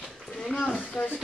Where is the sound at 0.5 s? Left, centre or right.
Left.